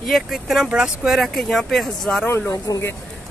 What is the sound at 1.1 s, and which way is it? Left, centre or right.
Speech, centre.